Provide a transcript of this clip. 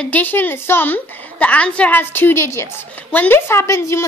Addition sum, the answer has two digits. When this happens, you must